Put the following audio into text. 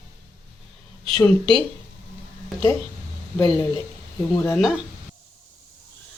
ಶುಂಠಿ ಮತ್ತು ಬೆಳ್ಳುಳ್ಳಿ, ಈ ಮೂರನ್ನು.